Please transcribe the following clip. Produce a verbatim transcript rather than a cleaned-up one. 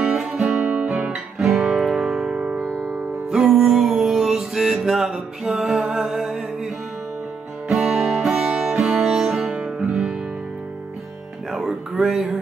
The rules did not apply. Now we're grayer.